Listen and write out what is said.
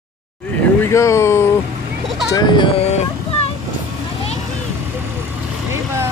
Here we go. Taya.